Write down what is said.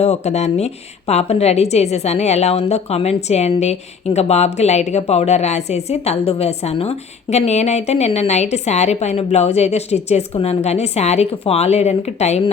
ఒక్కదాన్ని పాపను రెడీ చేసేసాను. ఎలా ఉందో కామెంట్ చేయండి. ఇంకా బాబుకి లైట్గా పౌడర్ రాసేసి తలదువ్వేశాను. ఇంకా నేనైతే నిన్న నైట్ శారీ పైన బ్లౌజ్ అయితే స్టిచ్ చేసుకున్నాను, కానీ శారీకి ఫాల్ వేయడానికి టైం.